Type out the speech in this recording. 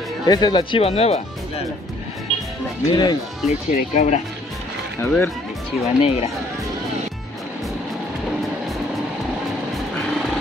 Esa es la chiva nueva. Claro. Miren. Leche de cabra. A ver. De chiva negra.